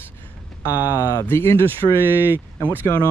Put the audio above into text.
the industry, and what's going on.